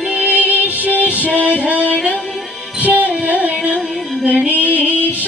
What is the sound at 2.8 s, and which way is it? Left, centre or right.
Music, right.